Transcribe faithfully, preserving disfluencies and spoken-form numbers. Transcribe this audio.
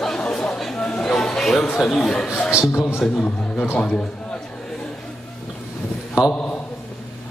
我用成语，心旷神怡，我看一下。好。